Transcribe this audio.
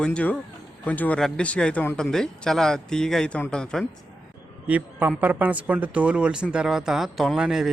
గొంజు కొంచెం రెడ్డిష్గా అయితే ఉంటుంది, చాలా తీయగా అయితే ఉంటుంది ఫ్రెండ్స్. ఈ పంపర పనస పండు తోలు ఒలిసిన తర్వాత తొనలు అనేవి